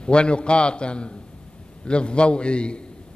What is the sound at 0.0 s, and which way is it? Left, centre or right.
A man's voice, left.